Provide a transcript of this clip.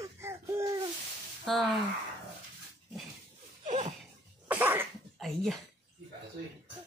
啊！哎呀！100岁。